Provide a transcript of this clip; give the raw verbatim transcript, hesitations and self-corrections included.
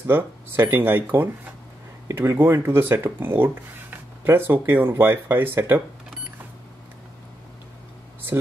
The setting icon. It will go into the setup mode. Press OK on Wi-Fi setup. Select